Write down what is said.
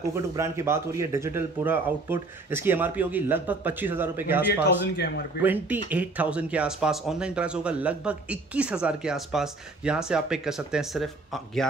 कोकाटू brand की बात हो रही है, डिजिटल पूरा आउटपुट, इसकी एमआरपी होगी लगभग 25,000 रुपए के आसपास, 28,000 के आसपास। ऑनलाइन प्राइस होगा लगभग 21,000 के आसपास। यहाँ से आप पिक कर सकते हैं सिर्फ 11।